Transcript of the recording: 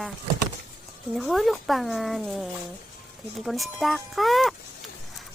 Hinuhulog pa ngani. Lagay ko na sa pitaka.